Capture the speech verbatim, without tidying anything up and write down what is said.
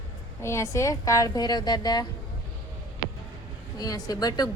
અહીંયા છે કાળ ભૈરવ દાદા, અહીંયા છે બટુક.